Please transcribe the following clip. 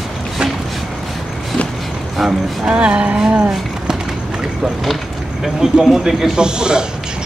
Ah, mira. Ah. Es muy común de que eso ocurra.